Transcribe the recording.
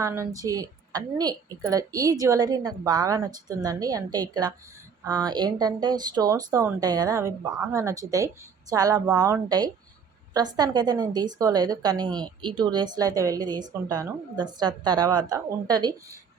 నుంచి అన్నీ ఇక్కడ ఈ జ్యువెలరీ నాకు బాగా నచ్చుతుందండి. అంటే ఇక్కడ ఏంటంటే స్టోన్స్తో ఉంటాయి కదా, అవి బాగా నచ్చుతాయి, చాలా బాగుంటాయి. ప్రస్తుతానికైతే నేను తీసుకోలేదు, కానీ ఈ 2 డేస్లో అయితే వెళ్ళి తీసుకుంటాను. దసరా తర్వాత ఉంటుంది.